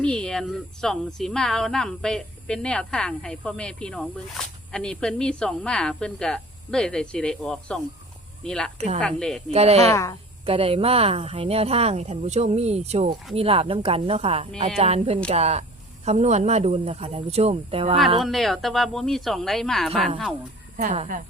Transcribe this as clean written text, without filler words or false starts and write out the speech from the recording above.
มีอันส่องสีมาเอานำไปเป็นแนวทางให้พ่อแม่พี่น้องเบิ่ง อันนี้เพิ่นมีส่องมา เพิ่นก็เลยได้สิได้ออกส่องนี่ละเป็นครั้งแรกนี่ ก็ได้ ค่ะ ก็ได้มาให้แนวทางให้ท่านผู้ชมมีโชค มีลาภนำกันเนาะค่ะ แม่น อาจารย์เพิ่นก็คำนวณมาดุลนะคะท่านผู้ชม แต่ว่า มาโดนแล้ว แต่ว่าบ่มีส่องใดมาบ้านเฮา ค่ะ ค่ะ